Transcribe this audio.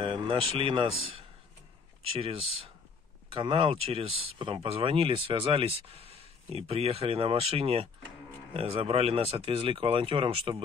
Нашли нас через канал, потом позвонили, связались и приехали на машине. Забрали нас, отвезли к волонтерам, чтобы